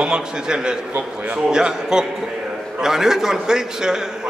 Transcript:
Ma maksin selle Eest kokku, jah. Ja kokku. Ja nüüd on kõik see.